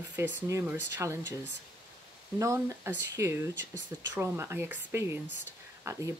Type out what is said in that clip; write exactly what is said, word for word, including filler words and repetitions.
Faced numerous challenges, none as huge as the trauma I experienced at the